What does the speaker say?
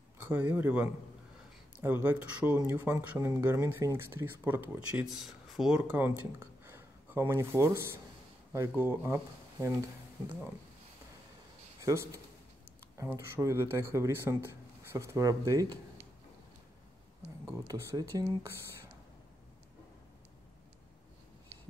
Hi everyone, I would like to show new function in Garmin Fenix 3 Sportwatch. It's floor counting. How many floors I go up and down. First, I want to show you that I have recent software update. I go to settings.